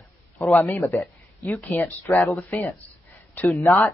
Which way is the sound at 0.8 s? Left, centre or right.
Left.